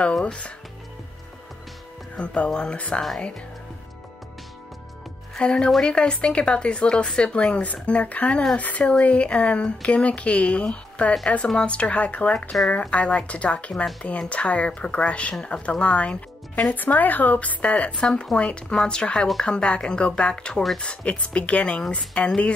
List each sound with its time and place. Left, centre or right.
0.2 s speech: left
2.1 s speech: left
5.4 s speech: centre
16.7 s speech: left
17.9 s speech: centre